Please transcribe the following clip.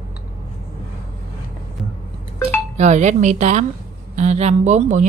Rồi Redmi 8 RAM 4 bộ nhớ.